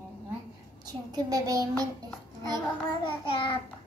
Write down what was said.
Çünkü bebeğimin üstüne.